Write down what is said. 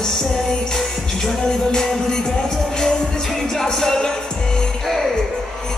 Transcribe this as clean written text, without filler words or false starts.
Say she tryna leave a man, but he grabs her hand and he screams out, Hey.